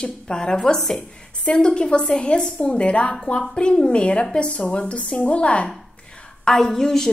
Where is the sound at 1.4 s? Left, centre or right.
Centre.